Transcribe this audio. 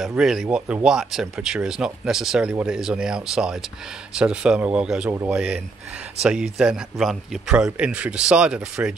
Really what the white temperature is, not necessarily what it is on the outside. So the thermowell goes all the way in. So you then run your probe in through the side of the fridge.